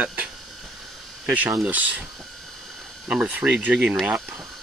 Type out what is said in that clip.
Fish on this number 3 jigging Rap.